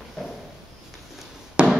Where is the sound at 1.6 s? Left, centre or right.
Right.